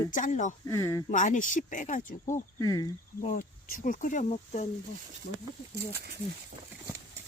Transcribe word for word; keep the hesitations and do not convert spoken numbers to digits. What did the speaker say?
잘라. 응. 뭐 안에 씨 빼가지고 응. 뭐 죽을 끓여 먹든 뭐, 뭘 해도 돼요.